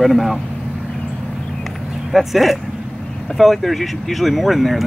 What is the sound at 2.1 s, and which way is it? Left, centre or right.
Speech, centre.